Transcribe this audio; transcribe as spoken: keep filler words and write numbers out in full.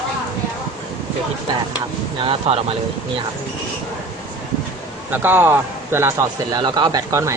เกลียวที่แปดครับแล้วก็ถอดออกมาเลยนี่ครับ แล้วก็เวลาถอดเสร็จแล้วเราก็เอาแบตก้อนใหม่